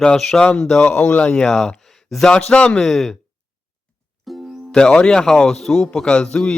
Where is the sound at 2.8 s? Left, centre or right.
Centre.